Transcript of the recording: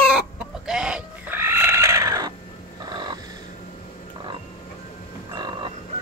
Okay.